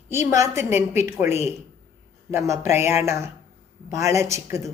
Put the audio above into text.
ಈ ಮಾತು ನೆನ್ಪಿಟ್ಕೊಳ್ಳಿ, ನಮ್ಮ ಪ್ರಯಾಣ ಭಾಳ ಚಿಕ್ಕದು.